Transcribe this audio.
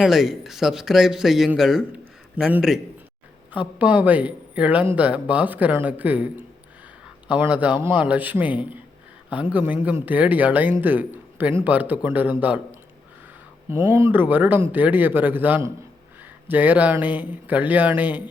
சேனலை சப்ஸ்கிரைப் செய்யுங்கள். நன்றி. அப்பாவை இழந்த பாஸ்கரனுக்கு அவனது அம்மா லட்சுமி அங்குமிங்கும் தேடி அலைந்து பெண் பார்த்து கொண்டிருந்தாள். 3 வருடம் தேடிய பிறகுதான் ஜெயராணி, கல்யாணி.